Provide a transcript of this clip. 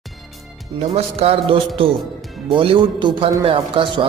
नमस्कार दोस्तों, बॉलीवुड तूफान में आपका स्वागत।